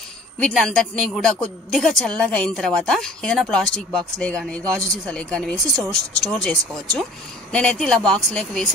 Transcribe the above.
వీటిని అంతటినీ కూడా కొద్దిగా చల్లగా అయిన తర్వాత ఏదైనా ప్లాస్టిక్ బాక్స్లే కానీ గాజు సీసాలే కానీ వేసి స్టోర్ చేసుకోవచ్చు. నేనైతే ఇలా బాక్స్లోకి వేసి.